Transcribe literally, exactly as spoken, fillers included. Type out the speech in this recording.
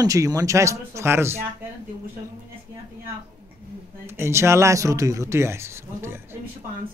چھُ یِمن چھُ اَسہِ فرض۔ اِنشاء اللہ آسہِ رُتُے رُتُے آسہِ رُتُے آسہِ۔